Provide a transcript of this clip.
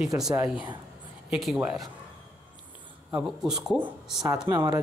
Speaker से आई है एक एक वायर। अब उसको साथ में हमारा।